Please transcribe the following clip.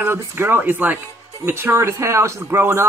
This girl is like matured as hell. She's growing up.